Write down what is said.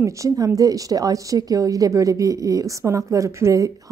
için hem de işte ayçiçek yağı ile böyle bir ıspanakları püre.